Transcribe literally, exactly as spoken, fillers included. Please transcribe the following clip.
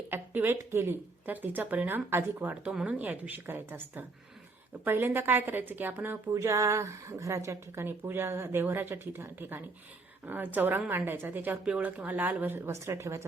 Activate केली तर तिचा परिणाम अधिक वाढतो, म्हणून या दिवशी करायचं असतं. पहिल्यांदा काय करायचं की आपण पूजा घराच्या ठिकाणी, पूजा देवघराच्या ठिकाणी चौरंग मांडायचा, त्याच्यावर पिवळं किंवा लाल वस्त्र ठेवायचं.